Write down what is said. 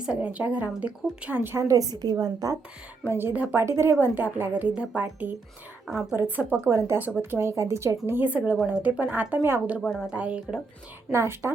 सगळ्यांच्या घरामध्ये खूप छान छान रेसिपी बनतात. म्हणजे धपाटी तर हे बनते आपल्या घरी, धपाटी, परत सपक वरण त्यासोबत किंवा एखादी चटणी, हे सगळं बनवते. पण आता मी अगोदर बनवत आहे इकडं नाश्ता.